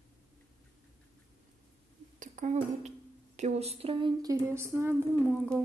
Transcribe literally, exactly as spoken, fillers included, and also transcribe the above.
Такая вот пестрая, интересная бумага.